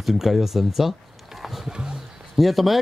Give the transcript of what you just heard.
Tym kajosem, co? Nie, Tomek?